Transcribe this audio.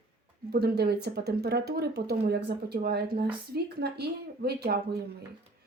Будемо дивитися по температурі, по тому, як запотівають нас вікна, і витягуємо їх.